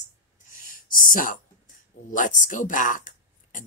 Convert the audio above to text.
So let's go back and